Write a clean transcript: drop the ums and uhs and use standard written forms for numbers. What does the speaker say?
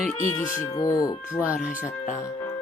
이기시고 부활하셨다.